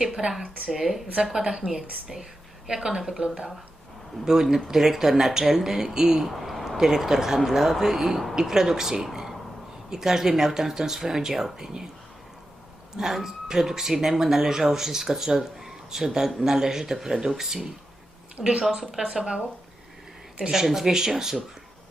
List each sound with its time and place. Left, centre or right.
0.1 s speech: right
0.7 s speech: centre
2.7 s a woman's voice: right
3.1 s speech: right
6.2 s a sound: centre
6.7 s speech: centre
13.0 s speech: centre
18.7 s speech: centre
20.7 s speech: centre